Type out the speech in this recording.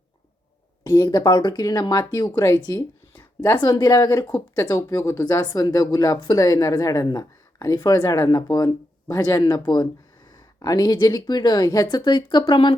ही एकदा पावडर केली ना, माती उकरायची. जास्वंदीला वगैरे खूप त्याचा उपयोग होतो. जास्वंद, गुलाब, फुलं येणाऱ्या झाडांना आणि फळझाडांना पण, भाज्यांना पण. आणि हे जे लिक्विड, ह्याचं तर इतकं प्रमाण.